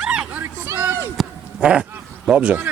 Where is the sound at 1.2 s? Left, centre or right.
Centre.